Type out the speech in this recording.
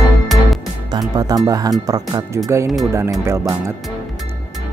Tanpa tambahan perekat juga ini udah nempel banget.